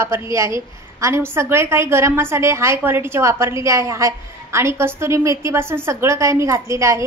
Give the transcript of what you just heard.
वापरली आहे आणि सगळे काही गरम मसाले हाय क्वालिटीचे वापरलेले आहे आणि कस्तुरी मेथीपासून सगळं काही मी घातलेलं आहे.